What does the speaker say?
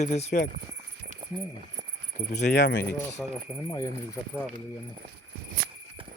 Свят. Ні, Тут вже ями якісь. дорога хороша, немає, ми їх заправили, я не.